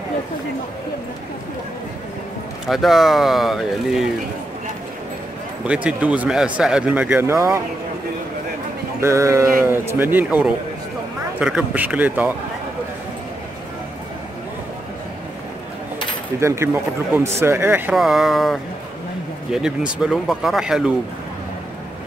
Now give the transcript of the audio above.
هذا يعني بغيتي دوز معاه ساعة المكانة ب 80 اورو، تركب بشكليطه. إذا كما قلت لكم السائح راه يعني بالنسبة لهم بقرة حلوب.